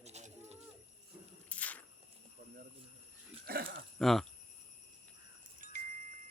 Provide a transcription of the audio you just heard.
ആ.